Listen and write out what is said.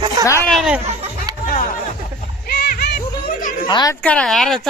नाही नाही नाही. हात करा अरे.